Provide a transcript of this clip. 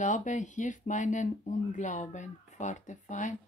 Glaube, hilf meinen Unglauben. Foarte fain.